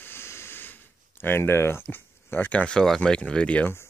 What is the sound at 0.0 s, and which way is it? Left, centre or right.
Speech, left.